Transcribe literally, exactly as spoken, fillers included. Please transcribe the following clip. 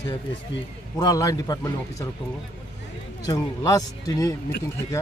S P pura line department officer tongo. Chwng last tini meeting khaika.